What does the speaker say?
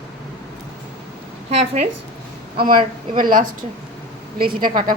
হ্যাঁ ফ্রেন্ডস, আমার এবার লাস্ট লেচিটা কাটা।